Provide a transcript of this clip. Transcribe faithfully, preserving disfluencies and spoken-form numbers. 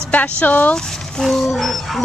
Special.